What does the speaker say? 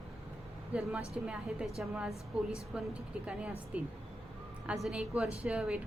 जन्माष्टमी आहे, त्याच्यामुळे आज पोलीस पण ठिकठिकाणी असतील. अजून एक वर्ष वेट.